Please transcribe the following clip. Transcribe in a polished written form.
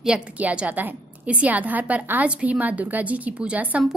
व्यक्त किया जाता है। इसी आधार पर आज भी मां दुर्गा जी की पूजा संपूर्ण।